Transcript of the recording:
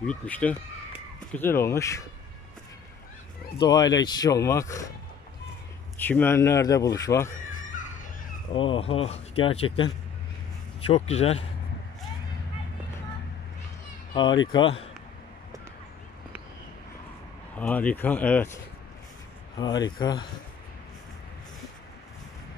Büyütmüştü. Güzel olmuş. Doğayla iç içe olmak, çimenlerde buluşmak. Oho, gerçekten çok güzel. Harika. Harika, evet. Harika.